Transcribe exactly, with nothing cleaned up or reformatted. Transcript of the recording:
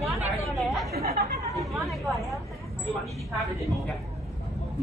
要揾呢啲卡，你哋冇嘅。